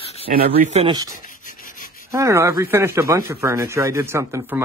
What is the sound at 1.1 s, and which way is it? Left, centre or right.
Rub, left.